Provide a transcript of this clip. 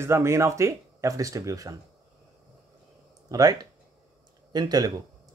The mean of the F distribution, right? In Telugu.